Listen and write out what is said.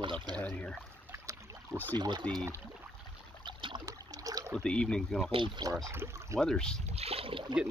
Up ahead here. We'll see what the evening's gonna hold for us. Weather's getting